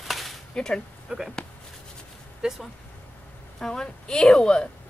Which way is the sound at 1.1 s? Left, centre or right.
Centre.